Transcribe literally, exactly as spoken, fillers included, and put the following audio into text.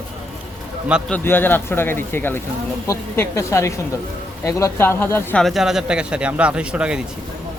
মাত্র দুই হাজার আটশো টাকায় দিচ্ছি এই কালেকশনগুলো। প্রত্যেকটা শাড়ি সুন্দর। এগুলো চার হাজার, সাড়ে চার হাজার টাকার শাড়ি, আমরা আঠাইশশো টাকায় দিচ্ছি।